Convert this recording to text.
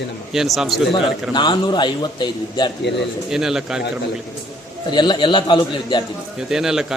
ಏನು ಸಾಂಸ್ಕೃತಿಕ ಕಾರ್ಯಕ್ರಮ? 455 ವಿದ್ಯಾರ್ಥಿಗಳು. ಏನೆಲ್ಲ ಕಾರ್ಯಕ್ರಮಗಳಿದೆ? ಸರ್, ಎಲ್ಲ ಎಲ್ಲ ತಾಲೂಕಿನ ವಿದ್ಯಾರ್ಥಿಗಳು. ಇವತ್ತು ಏನೆಲ್ಲ?